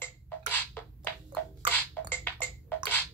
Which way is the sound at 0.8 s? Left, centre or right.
Left.